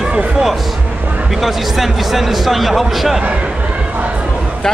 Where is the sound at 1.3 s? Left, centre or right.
Centre.